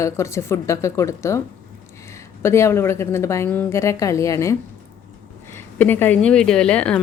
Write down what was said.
കുറച്ച് ഫുഡൊക്കെ കൊടുത്തു. അപ്പോൾ ദേ അവളിവിടെ കിടന്നിട്ട് ഭയങ്കര കളിയാണ്. പിന്നെ കഴിഞ്ഞ വീഡിയോയിൽ.